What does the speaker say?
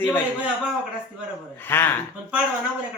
दिवाळी भावाकडे असते, बरोबर आहे. हा. पण पाडवा नवऱ्याकडे.